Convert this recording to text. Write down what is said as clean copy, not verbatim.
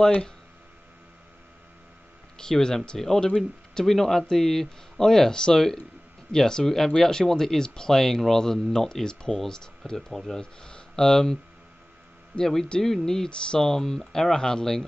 Play. Queue is empty. Oh, did we not add the? Oh yeah, so we actually want the is playing rather than not is paused. I do apologize. Yeah, we do need some error handling.